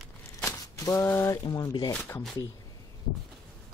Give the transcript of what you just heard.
But it won't be that comfy.